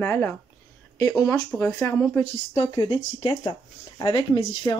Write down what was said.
Et au moins je pourrais faire mon petit stock d'étiquettes avec mes différents.